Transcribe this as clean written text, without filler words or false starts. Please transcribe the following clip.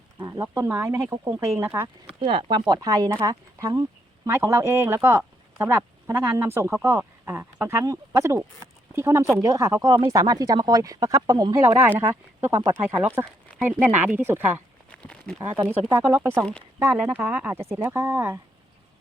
ล็อกต้นไม้ไม่ให้เขาโคลงเคลงนะคะ เพื่อความปลอดภัยนะคะ ทั้งไม้ของเราเองแล้วก็สำหรับพนักงานนำส่งเขาก็บางครั้งวัสดุที่เขานำส่งเยอะค่ะเขาก็ไม่สามารถที่จะมาคอยประคับประหงมให้เราได้นะคะ เพื่อความปลอดภัยค่ะล็อกซะให้แน่นหนาดีที่สุดค่ะ นะคะตอนนี้โสพิตาก็ล็อกไปสองด้านแล้วนะคะ อาจจะเสร็จแล้วค่ะ